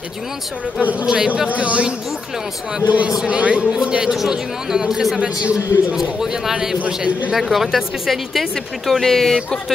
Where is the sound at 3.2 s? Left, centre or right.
Right.